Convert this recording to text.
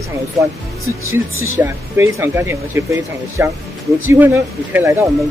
常的酸，是其实吃起来非常甘甜，而且非常的香。有机会呢，你可以来到我们。